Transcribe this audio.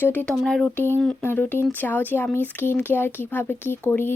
যদি তোমরা রুটিন চাও যে আমি স্কিন কেয়ার কীভাবে কী করি।